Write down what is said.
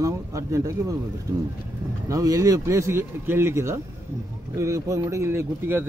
ನಾವು ಅರ್ಜೆಂಟಾಗಿ ಬರ್ಬೇಕು. ನಾವು ಎಲ್ಲಿ ಪ್ಲೇಸಿಗೆ ಕೇಳಲಿಕ್ಕಿಲ್ಲ, ಇವರಿಗೆ ಫೋನ್ ಮಾಡಿ ಇಲ್ಲಿ ಗುತ್ತಿಗೆ.